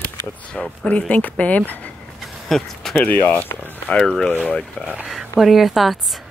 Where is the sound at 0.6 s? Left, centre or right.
Left.